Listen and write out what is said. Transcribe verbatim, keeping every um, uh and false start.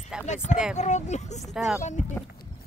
Stop, step. Stop.